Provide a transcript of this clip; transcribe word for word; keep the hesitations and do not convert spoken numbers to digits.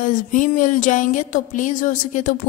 भी मिल जाएंगे। तो प्लीज़ हो सके तो।